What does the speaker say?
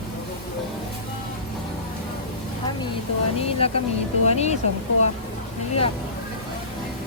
ถ้ามีตัวนี้แล้วก็มีตัวนี้สองตัวให้เลือก